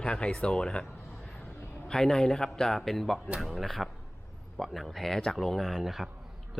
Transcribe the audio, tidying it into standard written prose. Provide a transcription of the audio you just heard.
ทางไฮโซนะฮะ ภายในนะครับจะเป็นเบาะหนังนะครับ เบาะหนังแท้จากโรงงานนะครับ